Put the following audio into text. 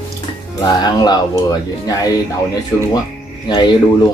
Là ăn là vừa nhai đầu nhai xương quá, nhai đuôi luôn.